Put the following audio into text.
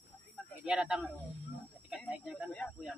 Jadi dia datang tuh, ketika baiknya kan aku yang.